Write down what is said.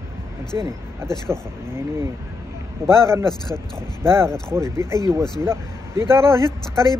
فهمتيني؟ هذا شكل آخر يعني. وباغا الناس تخرج، باغا تخرج باي وسيلة، لدرجة تقريبا.